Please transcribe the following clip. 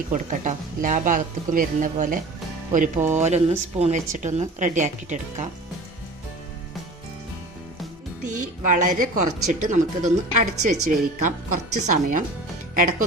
കൊടുക്കട്ടോ. എല്ലാ ഭാഗത്തേക്കും വരുന്ന പോലെ ഒരുപോലെ ഒന്ന് സ്പൂൺ വെച്ചിട്ടൊന്ന് റെഡിയാക്കിയിട്ടെടുക്കാം. തീ വളരെ കുറച്ചിട്ട് നമുക്കിതൊന്ന് അടച്ചു വെച്ച് വേവിക്കാം കുറച്ച് സമയം. ഇടയ്ക്ക്.